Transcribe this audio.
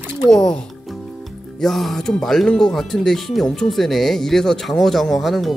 우와, 야, 좀 마른 것 같은데 힘이 엄청 세네. 이래서 장어 장어 하는 거.